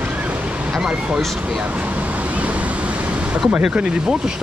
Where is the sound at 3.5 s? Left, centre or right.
Right.